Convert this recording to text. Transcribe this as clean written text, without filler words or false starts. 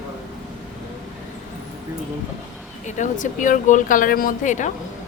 এটা হচ্ছে pure gold কালারের মধ্যে এটা।